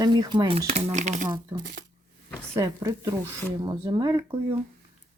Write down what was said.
Там їх менше набагато. Все, притрушуємо земелькою.